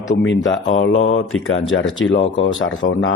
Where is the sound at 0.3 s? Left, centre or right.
Left.